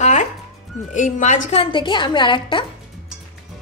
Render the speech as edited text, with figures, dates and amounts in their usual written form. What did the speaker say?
আর এই মাঝখান থেকে আমি আর একটা।